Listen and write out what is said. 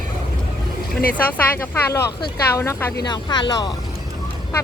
วันนี้สาวซ้ายกับผ้าหลอกคือเก่าเนาะค่ะพี่น้องผ้าหลอก พา